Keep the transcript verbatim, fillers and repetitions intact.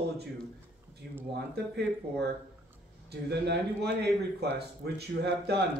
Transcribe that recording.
Told you, if you want the paperwork, do the ninety-one A request, which you have done.